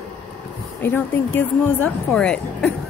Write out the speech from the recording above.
I don't think Gizmo's up for it.